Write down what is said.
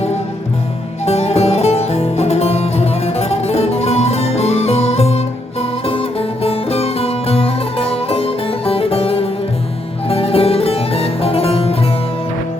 (no speech)